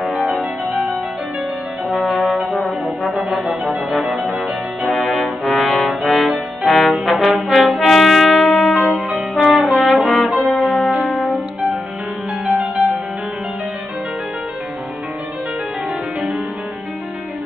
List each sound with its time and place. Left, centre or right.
2.5 s brass instrument: centre
3.3 s music: right
5.1 s brass instrument: centre
6.6 s trombone: centre
7.5 s brass instrument: centre
10.0 s music: centre